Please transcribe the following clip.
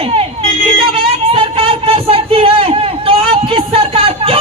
कि जब एक सरकार कर सकती है तो आपकी सरकार क्यों?